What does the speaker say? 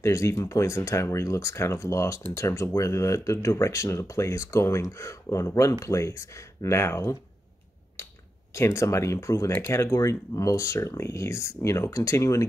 There's even points in time where he looks kind of lost in terms of where the direction of the play is going on run plays. Now, can somebody improve in that category? Most certainly. He's, continuing to